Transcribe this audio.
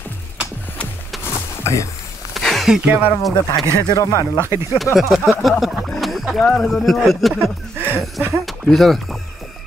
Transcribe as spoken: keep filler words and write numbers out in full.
Camera बोक्दा थाकेर चाहिँ रम्मा हान्नु लगाइदिएको। बिचरा।